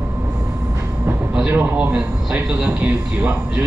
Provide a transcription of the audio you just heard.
網代方面西戸崎行きは